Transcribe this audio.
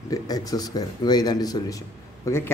X square. ఇగో ఇదండి solution. Okay.